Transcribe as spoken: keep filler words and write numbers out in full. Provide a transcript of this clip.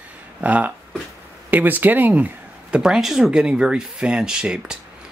Uh, it was getting, the branches were getting very fan-shaped.